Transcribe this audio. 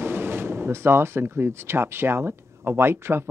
The sauce includes chopped shallot, a white truffle,